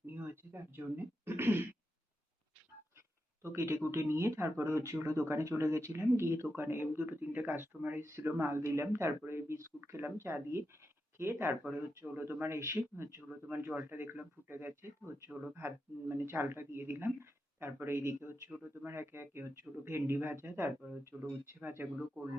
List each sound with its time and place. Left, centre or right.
0.1 s speech: right
3.4 s speech: right
4.6 s speech: right
8.0 s speech: right